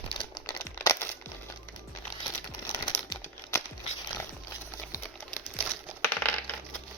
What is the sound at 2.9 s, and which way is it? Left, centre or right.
Crumpling, centre.